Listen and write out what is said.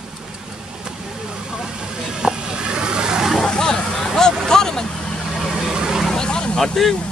ថតទេមិញថត អត់ទេ។